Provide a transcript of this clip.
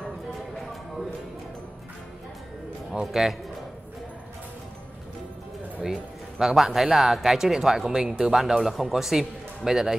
Ok. Và các bạn thấy là cái chiếc điện thoại của mình từ ban đầu là không có sim, bây giờ đã.